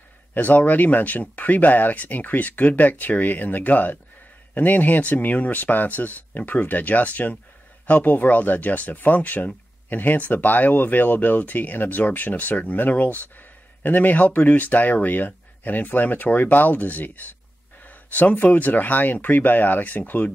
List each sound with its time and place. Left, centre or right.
0.3 s speech: left